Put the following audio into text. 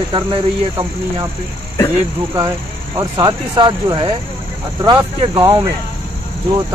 कर नहीं रही है कंपनी यहाँ पे, ये एक धोखा है। और साथ ही साथ जो है अतराफ के गांव में जो।